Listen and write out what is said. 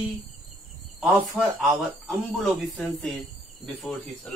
Offer our humble obeisances before His.